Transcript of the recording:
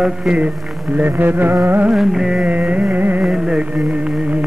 के लहराने लगी।